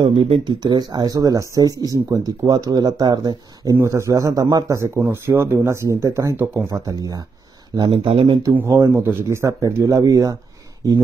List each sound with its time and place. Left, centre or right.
0.0 s speech: right
3.8 s a man's voice: right
4.9 s speech: right
7.7 s a man's voice: right
8.9 s speech: right
9.5 s a man's voice: right